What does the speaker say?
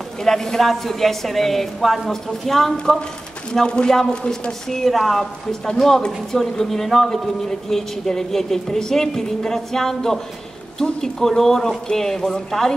E la ringrazio di essere qua al nostro fianco. Inauguriamo questa sera questa nuova edizione 2009-2010 delle Vie dei Presepi, ringraziando tutti coloro che volontari.